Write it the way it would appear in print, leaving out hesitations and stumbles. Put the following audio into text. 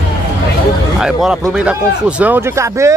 Aí bola pro meio da confusão, de cabeça.